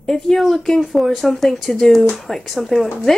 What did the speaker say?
If you're looking for something to do, like something like this,